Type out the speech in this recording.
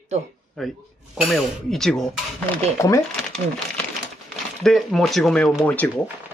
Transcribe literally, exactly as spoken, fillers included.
と。はい。米をいち合。で、米うん。で、もち米をもういち合。